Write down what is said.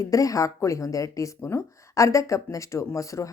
ಇದ್ದರೆ ಹಾಕ್ಕೊಳ್ಳಿ, 1-2 tea spoon. ಅರ್ಧ ಕಪ್ನಷ್ಟು ಮೊಸರು.